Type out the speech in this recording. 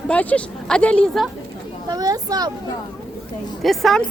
Бачиш? А де Ліза? Там я сам. Ти сам?